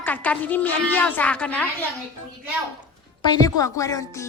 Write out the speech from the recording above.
กัดกันทีนี้เมียนเยี่ยวสากกันนะ เรื่องให้กูอีกแล้ว ไปดีกว่ากลัวโดนตี